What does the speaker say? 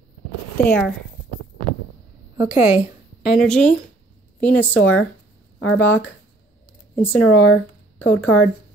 There. Okay. Energy, Venusaur, Arbok, Incineroar, code card.